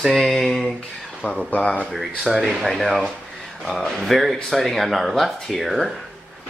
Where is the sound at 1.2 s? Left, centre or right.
Left.